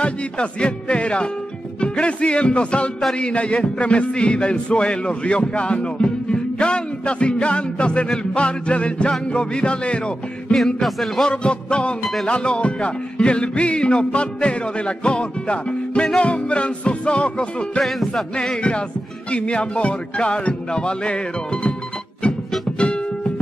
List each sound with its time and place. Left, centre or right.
0.0 s music: left
10.8 s music: centre
11.2 s music: left
22.8 s music: left